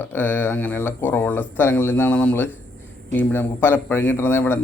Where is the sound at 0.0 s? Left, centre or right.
Centre.